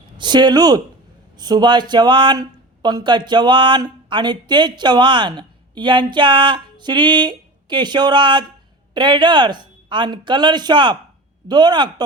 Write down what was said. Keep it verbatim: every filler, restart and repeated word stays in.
सेलूत सुभाष चव्हाण, पंकज चव्हाण आणि तेज चव्हाण यांच्या श्री केशवराज ट्रेडर्स आणि कलर शॉप दोन ऑक्टोबर.